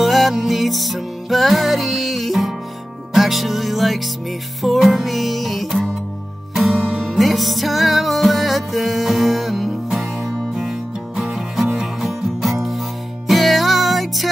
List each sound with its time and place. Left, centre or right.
0.0 s music: centre